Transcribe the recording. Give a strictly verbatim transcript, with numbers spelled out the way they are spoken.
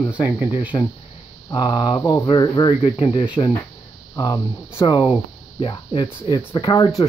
In the same condition. Uh, both very, very good condition. Um, so yeah, it's, it's the cards are